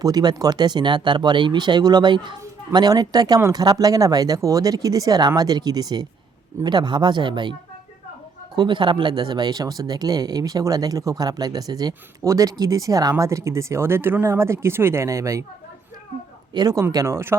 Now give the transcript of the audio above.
প্রতিবাদ করতেছি না। তারপর এই বিষয়গুলো ভাই মানে অনেকটা কেমন খারাপ লাগে না ভাই? দেখো ওদের কি দিছে আর আমাদের কি দিছে, এটা ভাবা যায় ভাই? খুবই খারাপ লাগতেছে ভাই এই সমস্ত দেখলে, এই বিষয়গুলো দেখলে খুব খারাপ লাগতেছে যে ওদের কি দিছে আর আমাদের কি দিছে, ওদের তুলনায় আমাদের কিছুই দেয় নাই ভাই। এরকম কেন? সব।